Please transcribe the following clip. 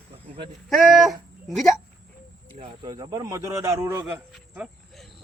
હે, ઊંઘી જા. લે, આ તો જબર મજરો દારૂ રો કે. હા?